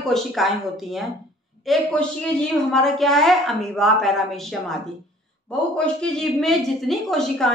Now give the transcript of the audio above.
कोशिकाएं होती हैं। एक कोशिकीय जीव हमारा क्या है? अमीबा, पैरामीशियम आदि। बहुकोशिकीय जीव में जितनी कोशिकाएं।